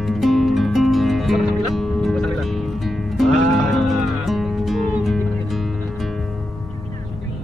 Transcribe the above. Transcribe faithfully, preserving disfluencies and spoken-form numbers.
Shangri-La? Shangri-La. Ah.